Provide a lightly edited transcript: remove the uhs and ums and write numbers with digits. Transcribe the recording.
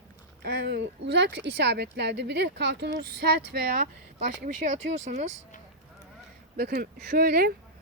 Yani uzak isabetlerde bir de kartonu sert veya başka bir şey atıyorsanız bakın şöyle.